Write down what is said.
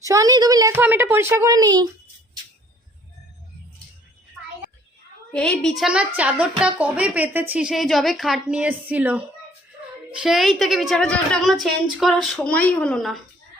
Sony তুমি লেখো, আমি এটা পরিষ্কার করে নিই। এই বিছানার চাদরটা কবে পেতেছি, সেই যবে খাট নিয়ে এসেছিল সেই থেকে বিছানার চাদরটা এখনো চেঞ্জ করার সময়ই হলো না।